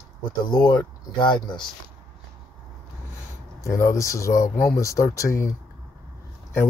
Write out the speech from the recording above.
With the Lord guiding us. You know, this is Romans 13. And